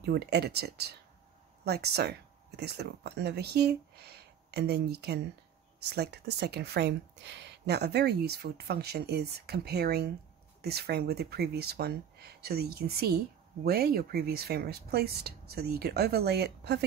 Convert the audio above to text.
You would edit it like so with this little button over here, and then you can select the second frame. Now, a very useful function is comparing this frame with the previous one so that you can see where your previous frame was placed, so that you could overlay it perfectly.